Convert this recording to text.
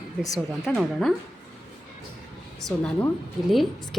ಬಿಡಿಸೋದು ಅಂತ ನೋಡೋಣ. ಸೊ ನಾನು ಇಲ್ಲಿ.